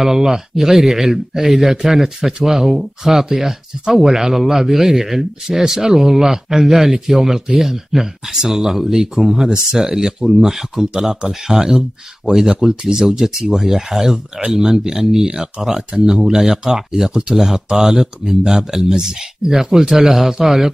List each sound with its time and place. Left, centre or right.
0.0 s speech: centre